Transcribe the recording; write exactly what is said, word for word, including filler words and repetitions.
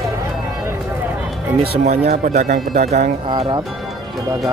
Ini semuanya pedagang-pedagang Arab, pedagang.